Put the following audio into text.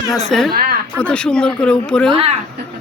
গাছে কত সুন্দর করে উপরেও।